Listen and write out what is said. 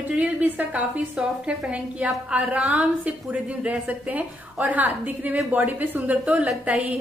Material भी इसका काफी सॉफ्ट है, पहन के आप आराम से पूरे दिन रह सकते हैं। और हाँ, दिखने में बॉडी पे सुंदर तो लगता ही।